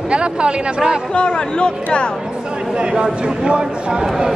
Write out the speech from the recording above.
Ela Paulina, bravo. Clara, lock down. Got 2 points.